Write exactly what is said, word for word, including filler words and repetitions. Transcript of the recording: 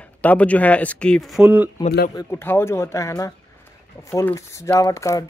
तब जो है इसकी फुल मतलब एक उठाव जो होता है ना, फुल सजावट का।